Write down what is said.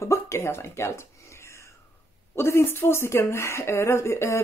Böcker helt enkelt. Och det finns två stycken.